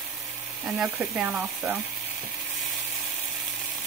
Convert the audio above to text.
And they'll cook down also.